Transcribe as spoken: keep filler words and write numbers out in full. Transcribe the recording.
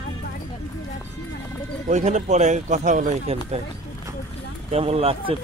ওইখানে পরে কথা বলো, এইখানটায় কেমন লাগছে।